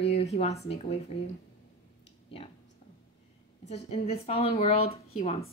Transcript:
You. He wants to make a way for you. Yeah. So in this fallen world, he wants.